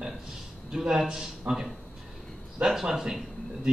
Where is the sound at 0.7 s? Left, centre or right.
Centre.